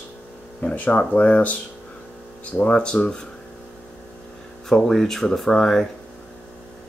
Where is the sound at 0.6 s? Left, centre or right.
Left.